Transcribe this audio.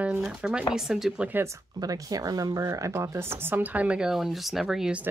There might be some duplicates, but I can't remember. I bought this some time ago and just never used it.